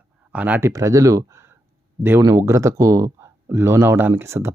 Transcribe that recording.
ఆనాటి ప్రజలు దేవుని ఉగ్రతకు లోనవడానికి సిద్ధ.